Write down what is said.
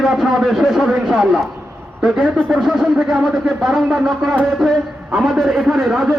সমাবেশ শেষ হবে ইনশাআল্লাহ। তো যেহেতু প্রশাসন থেকে আমাদেরকে বারংবার নক করা হয়েছে, আমাদের এখানে রাজৈর।